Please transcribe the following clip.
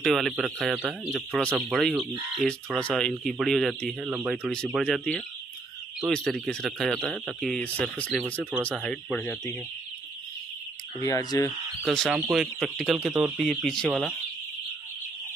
वाले पर रखा जाता है। जब थोड़ा सा बड़ी एज थोड़ा सा इनकी बड़ी हो जाती है, लंबाई थोड़ी सी बढ़ जाती है, तो इस तरीके से रखा जाता है ताकि सरफेस लेवल से थोड़ा सा हाइट बढ़ जाती है। अभी आज कल शाम को एक प्रैक्टिकल के तौर पे ये पीछे वाला।